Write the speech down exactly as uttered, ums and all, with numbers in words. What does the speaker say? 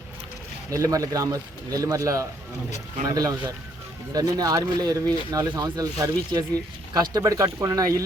నెల్లిమర్ల గ్రామ, నెల్లిమర్ల మండలం sir. Sir, నేను ఆర్మీలో ఇరవై నాలుగు సంవత్సరాలు సర్వీస్ చేసి కష్టపడి కట్టుకున్న నా ఇల్లు.